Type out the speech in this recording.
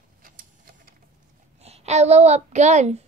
Hello up gun.